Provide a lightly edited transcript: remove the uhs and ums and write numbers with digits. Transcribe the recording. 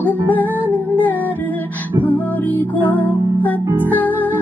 많은 나를 버리고 왔다.